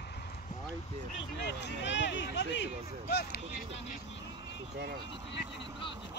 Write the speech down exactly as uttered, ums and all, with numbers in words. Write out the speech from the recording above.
Haide, zece la zero. Cu Caran.